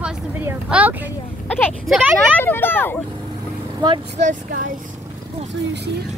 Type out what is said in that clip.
Pause the video. Pause the video. Okay, so guys, we have to go. Watch this, guys. So you see?